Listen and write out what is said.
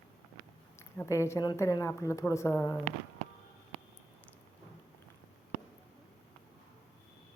आता याच्यानंतर आहे ना आपल्याला थोडंसं.